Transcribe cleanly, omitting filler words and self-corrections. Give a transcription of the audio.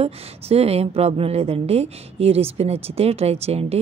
So ఏం problem లేదండి. ఈ రెసిపీ నచ్చితే ట్రై చేయండి.